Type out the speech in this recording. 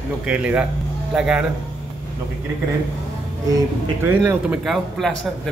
Lo que le da la gana, lo que quiere creer. Estoy en el Automercados Plaza de